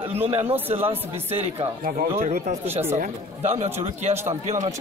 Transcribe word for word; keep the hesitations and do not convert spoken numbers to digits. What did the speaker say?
Lumea nu o să lasă biserica Dar v-au cerut astăzi cheia? Da, mi-au cerut cheia, ștampila, mi-au cerut.